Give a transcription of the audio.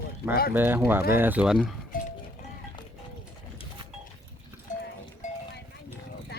มักแบหัวแบสวน